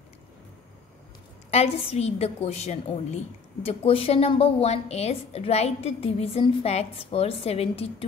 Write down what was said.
I'll just read the question only. The question number 1 is, write the division facts for 72.